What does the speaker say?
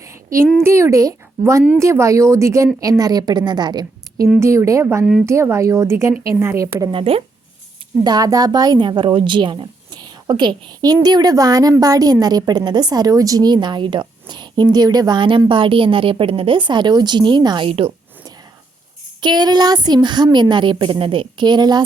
ഇന്ത്യയുടെ വന്ധ്യവയോധികൻ എന്നറിയപ്പെടുന്നത് ആര്? ഇന്ത്യയുടെ വന്ധ്യവയോധികൻ എന്നറിയപ്പെടുന്നത് ദാദാഭായ് നവറോജിയാണ്. ഓക്കെ, ഇന്ത്യയുടെ വാനമ്പാടി എന്നറിയപ്പെടുന്നത് സരോജിനി നായിഡു. ഇന്ത്യയുടെ വാനമ്പാടി എന്നറിയപ്പെടുന്നത് സരോജിനി നായിഡു. കേരള സിംഹം എന്നറിയപ്പെടുന്നത്, കേരള